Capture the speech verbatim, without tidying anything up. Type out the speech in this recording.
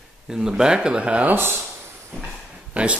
In the back of the house, nice.